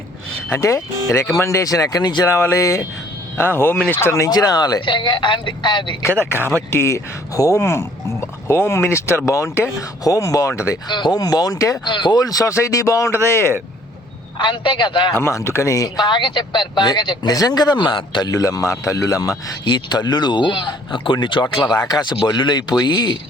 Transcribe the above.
అంటే రికమెండేషన్ ఎక్కడి నుంచి రావాలి? హోమ్ మినిస్టర్ నుంచి రావాలి అది కదా. కాబట్టి హోమ్ మినిస్టర్ బాగుంటే హోమ్ బాగుంటుంది, హోమ్ బాగుంటే హోల్ సొసైటీ బాగుంటుంది. అంతే కదా అమ్మ. అందుకని బాగా చెప్పారు, బాగా చెప్పారు. నిజం కదమ్మా. తల్లులమ్మ తల్లులమ్మ, ఈ తల్లులు కొన్ని చోట్ల రాకాసి బల్లులైపోయి.